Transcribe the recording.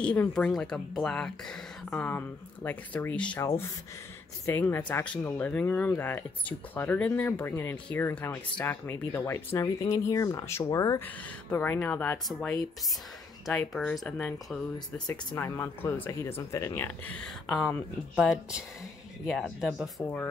Even bring like a black like 3 shelf thing that's actually in the living room that it's too cluttered in there, bring it in here and kind of like stack maybe the wipes and everything in here. I'm not sure, but right now that's wipes, diapers, and then clothes, the 6 to 9 month clothes that he doesn't fit in yet. But yeah, the before.